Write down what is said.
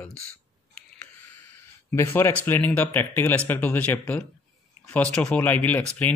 Before explaining the practical aspect of the chapter, first of all I will explain